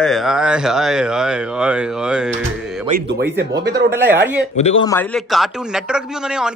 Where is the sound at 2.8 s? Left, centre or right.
Right.